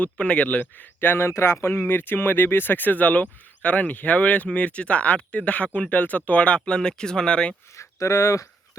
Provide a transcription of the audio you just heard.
उत्पन्न घेतलं. त्यानंतर आपण मिरचीमध्ये बी सक्सेस झालो, कारण ह्यावेळेस मिरचीचा 8 ते 10 क्विंटलचा तोडा आपला नक्कीच होणार आहे. तर.